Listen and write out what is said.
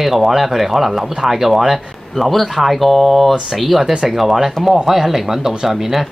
嘅話咧，佢哋可能扭軚嘅話咧，扭得太過死或者盛嘅話咧，咁我可以喺靈敏度上面咧。